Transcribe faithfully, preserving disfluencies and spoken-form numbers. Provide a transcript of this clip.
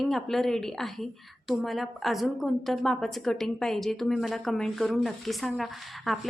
आपलं रेडी आहे. तुम्हाला अजून कोणतं मापाचं कटिंग पाहिजे, तुम्ही मला कमेंट करून नक्की सांगा. आपल्या.